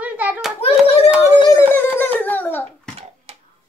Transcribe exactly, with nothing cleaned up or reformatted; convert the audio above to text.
Da du.